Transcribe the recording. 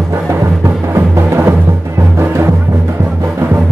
(no speech)